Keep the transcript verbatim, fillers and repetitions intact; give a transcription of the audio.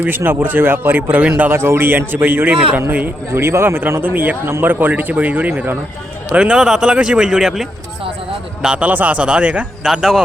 विष्णापूरचे व्यापारी प्रवीण दादा गवडी यांची बैलजोडी आहे मित्रांनो. ही जोडी बघा मित्रांनो तुम्ही, एक नंबर क्वालिटीची बैलजोडी आहे मित्रांनो. प्रवीण दादा, दाताला कशी बैलजोडी आपली? दाताला सहा सहा दात आहे का? दात दाखवा.